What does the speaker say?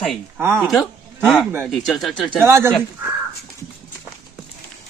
हाँ। ठीक है? ठीक बा। ठीक, चल, चल, चल, चल। चला जल्दी।